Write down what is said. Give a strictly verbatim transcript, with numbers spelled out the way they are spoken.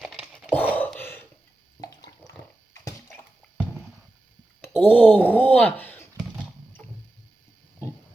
Ого!